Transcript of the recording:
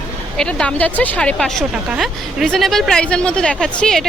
এটার দাম যাচ্ছে 550 টাকা। হ্যাঁ, রিজনেবল প্রাইসের মধ্যে দেখাচ্ছি। এটা।